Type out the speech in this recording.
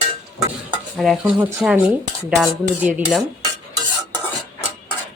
আর এখন হচ্ছে আমি ডালগুলো দিয়ে দিলাম।